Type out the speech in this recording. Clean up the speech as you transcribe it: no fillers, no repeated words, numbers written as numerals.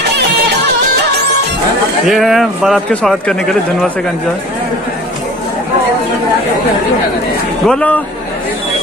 ये है बारात के स्वागत करने के लिए धनवा से गंजा। बोलो।